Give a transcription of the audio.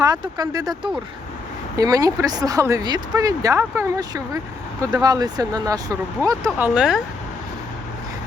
Багато кандидатур. І мені прислали відповідь: дякуємо, що ви подавалися на нашу роботу, але.